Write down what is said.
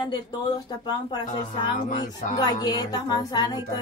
De todo, hasta pan para hacer sándwich, galletas, manzanas y todo.